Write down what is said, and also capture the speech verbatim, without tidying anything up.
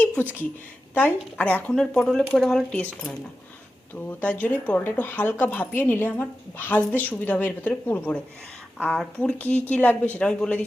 পুচকি। তাই আর এখনের পটলে খুব একটা ভালো টেস্ট হয় না, তো তার জন্যই পটলটা একটু হালকা ভাপিয়ে নিলে আমার ভাজতে সুবিধা হবে এর ভেতরে পুর ভরে। আর পুর কী কী লাগবে সেটা আমি বলে দিচ্ছি।